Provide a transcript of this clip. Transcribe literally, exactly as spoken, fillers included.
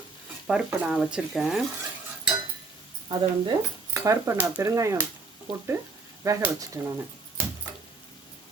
பருப்பு நான் வச்சுருக்கேன். அதை வந்து பருப்பை நான் பெருங்காயம் போட்டு வேக வச்சுட்டேன் நான்.